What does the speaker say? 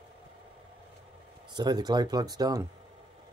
So the glow plug's done.